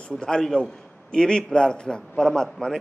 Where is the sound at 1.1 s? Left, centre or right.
Centre.